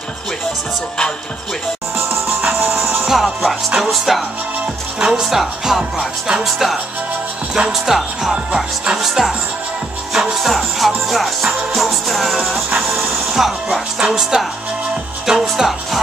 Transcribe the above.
To quit. It's so hard to quit. Pop rocks, don't stop. Don't stop. Pop rocks, don't stop. Don't stop. Pop rocks, don't stop. Don't stop. Pop rocks, don't stop. Pop rocks, don't stop. Don't stop.